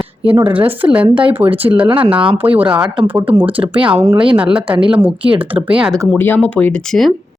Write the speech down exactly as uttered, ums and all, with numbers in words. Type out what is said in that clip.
என்னோடய ட்ரெஸ்ஸு லென்த்தாகி போயிடுச்சு. இல்லைன்னா நான் போய் ஒரு ஆட்டம் போட்டு முடிச்சிருப்பேன். அவங்களையும் நல்லா தண்ணியில் முக்கி எடுத்திருப்பேன். அதுக்கு முடியாமல் போயிடுச்சு.